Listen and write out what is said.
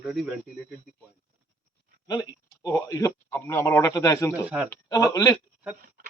Already ventilated the point. না, না, ও, আপনি আমার অর্ডারটা দেখাইছেন তো? স্যার।